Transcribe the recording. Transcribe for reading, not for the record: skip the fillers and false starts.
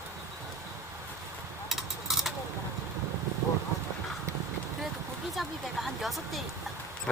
그래도 고기잡이 배가 한 6대 있다.